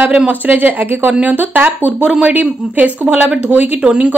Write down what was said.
ଭାବରେ ମଶ୍ଚରାଇଜର ଆଗେ କରିନିଅନ୍ତୁ। ତା ପୂର୍ବରୁ ମୁଁ ଏଠି ଫେସ୍କୁ ଭଲ ଭାବରେ ଧୋଇକି ଟୋନିଂ।